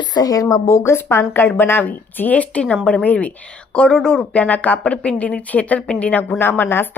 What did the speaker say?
શહેરમાં bogus PAN card બનાવી GST number મેળવી કરોડો રૂપિયાના કાપડપિંડીની છેતરપિંડીના ગુનામાં નાસતા.